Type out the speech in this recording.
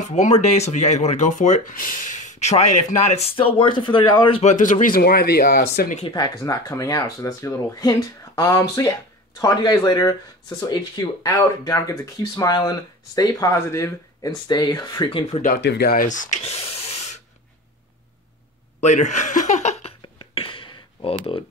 For one more day, so if you guys want to go for it, try it. If not, it's still worth it for $30, but there's a reason why the 70K pack is not coming out, so that's your little hint. So yeah, talk to you guys later. Siso HQ out. Don't forget to keep smiling, stay positive, and stay freaking productive, guys. Later. Well done.